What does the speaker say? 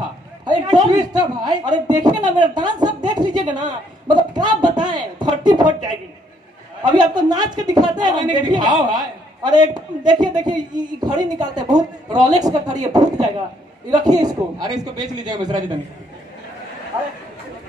अरे एकदम ट्विस्ट था भाई। अरे देखिए ना मेरा डांस सब देख लीजिएगा ना, मतलब क्या बताएं, धरती फट जाएगी। अभी आपको नाच के दिखाते हैं हम, देखिए। दिखाओ भाई। अरे एकदम देखिए देखिए, ये घड़ी निकालते हैं, बहुत रोलेक्स का घड़ी है, फूट जाएगा, ये रखिए इसको। अरे इसको बेच लीजिएगा मिश्रा जी तनी। अरे।